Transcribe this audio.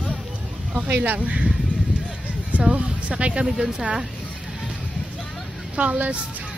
Okay lang. So, sakay kami dun sa tallest.